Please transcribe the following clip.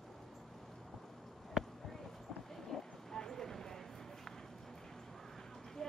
Have a good one, guys.